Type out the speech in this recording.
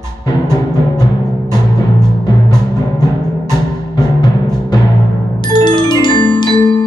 (no speech)